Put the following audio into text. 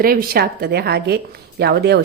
ವಿಷ ಆಗ್ತದೆ. ಹಾಗೆ ಯಾವುದೇ.